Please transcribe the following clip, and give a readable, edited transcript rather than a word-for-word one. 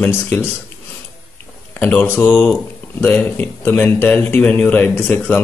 Skills, and also the mentality when you write this exam.